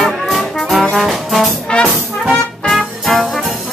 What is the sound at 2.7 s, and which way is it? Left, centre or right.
Music, centre.